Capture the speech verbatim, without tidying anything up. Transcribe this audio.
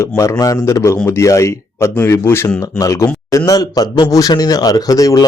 മരണാനന്തര ബഹുമതിയായി പത്മവിഭൂഷൺ നൽകും. എന്നാൽ പത്മഭൂഷണിന് അർഹതയുള്ള.